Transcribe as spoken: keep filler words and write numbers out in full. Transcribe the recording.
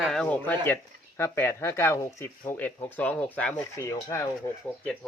ห้าหกห้าเจ็ดห้าแปดห้าเก้าหกสิบหกเอ็ดหกสองหกสามหกสี่หกห้าหกหกหกเจ็ด